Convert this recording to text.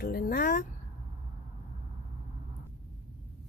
Nada.